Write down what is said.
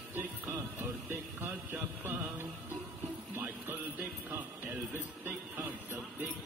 देखा और देखा जापान, माइकल देखा, एल्विस देखा, सब देखा।